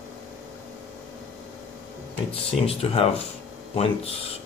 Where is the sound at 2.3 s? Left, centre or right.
Left.